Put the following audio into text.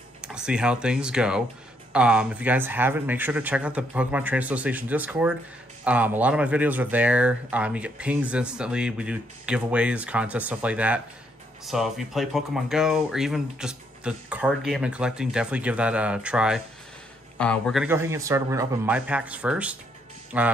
See how things go. If you guys haven't, make sure to check out the Pokemon Trainer Association Discord. A lot of my videos are there. You get pings instantly. We do giveaways, contests, stuff like that. So if you play Pokemon Go or even just the card game and collecting, definitely give that a try. We're going to go ahead and get started. We're going to open my packs first.